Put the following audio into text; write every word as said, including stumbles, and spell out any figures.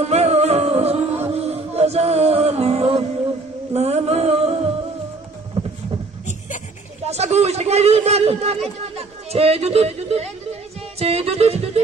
کیٛاہ سا گوٚو؟ ژےٚ کیٛازِ دیُتُتھ دَکہٕ؟ ژےٚ دیُتُتھ، ژےٚ دیُتُتھ۔